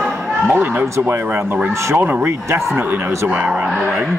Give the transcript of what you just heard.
Molly knows her way around the ring. Shauna Reid definitely knows her way around the ring.